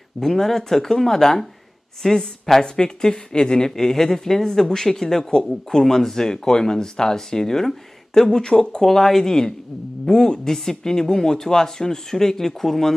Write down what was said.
Bunlara takılmadan siz perspektif edinip hedeflerinizi de bu şekilde kurmanızı, koymanızı tavsiye ediyorum. Tabi bu çok kolay değil. Bu disiplini, bu motivasyonu sürekli kurmanız